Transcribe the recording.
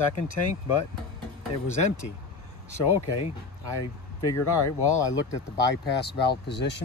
Second tank, but it was empty. So, okay, I figured, all right, well, I looked at the bypass valve position.